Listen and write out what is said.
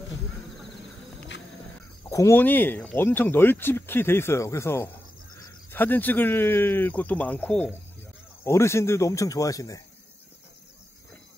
공원이 엄청 널찍히 돼 있어요. 그래서 사진 찍을 곳도 많고 어르신들도 엄청 좋아하시네.